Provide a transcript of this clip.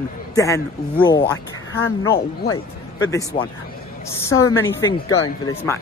Den Raw. I cannot wait for this one. So many things going for this match.